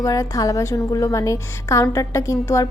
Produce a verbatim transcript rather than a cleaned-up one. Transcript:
আর থালা বাসনগুলো মানে কাউন্টারটা কিন্তু আর।